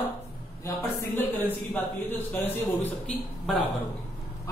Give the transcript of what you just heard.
यहाँ पर single currency की बात की है, जो करेंसी है वो भी सबकी बराबर होगी।